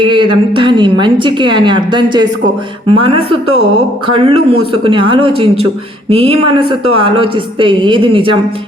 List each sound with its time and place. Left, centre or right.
0.0 s a woman's voice: right